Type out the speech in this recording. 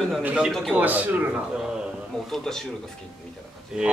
結構シュールな。もう弟はシュールが好きみたいな感じ。